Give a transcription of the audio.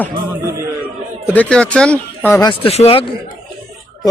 তো দেখতে পাচ্ছেন আমার ভাইস্তে সোহাগ। তো।